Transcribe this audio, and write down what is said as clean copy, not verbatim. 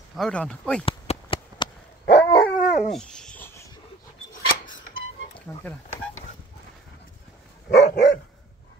Hold on. Oi! Come on, get her.